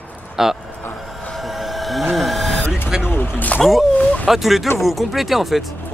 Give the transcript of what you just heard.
Ah. Joli prénom, Vous... Ah, tous les deux, vous vous complétez en fait.